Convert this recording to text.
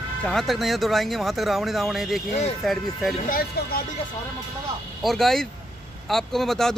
जहाँ तक नजर दौड़ाएंगे वहाँ तक रावण ही रावण है। देखिए इस साइड भी, इस साइड भी। गाड़ी का सारे मत लगा। और गाइस आपको मैं बता दूं।